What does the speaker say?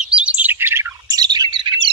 (no speech)